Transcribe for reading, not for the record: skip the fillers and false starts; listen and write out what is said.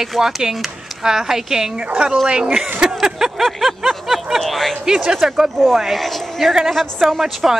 Walking, hiking, cuddling. He's just a good boy. You're going to have so much fun.